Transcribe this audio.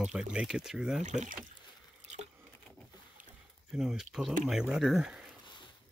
Hope I'd make it through that, but I can always pull up my rudder.